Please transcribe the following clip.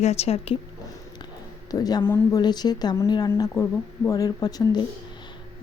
গেছে আর কি। তো যেমন বলেছে তেমনই রান্না করব, বরের পছন্দের।